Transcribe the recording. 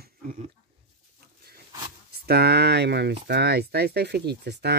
Stai, mami, stai, stai, stai, fetiță, stai.